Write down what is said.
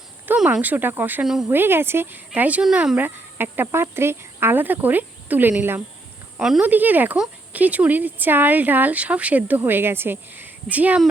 তো মাংসটা কষানো হয়ে গেছে, তাই জন্য আমরা একটা পাত্রে আলাদা করে তুলে নিলাম। অন্যদিকে দেখো খিচুড়ির চাল ডাল সব সেদ্ধ হয়ে গেছে। যে আমরা।